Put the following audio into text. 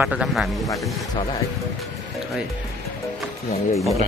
बाटो जाऊँ न हामी, यो बाटो पनि ठिक छ होला है। खै। किनभने यो हिँड्ने।